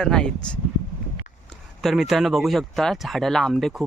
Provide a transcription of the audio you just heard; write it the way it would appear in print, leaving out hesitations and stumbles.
तर नाहीच. तर मित्रांनो, बघू शकता झाडाला आंबे खूप.